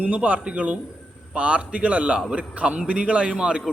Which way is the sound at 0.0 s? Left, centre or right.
Right.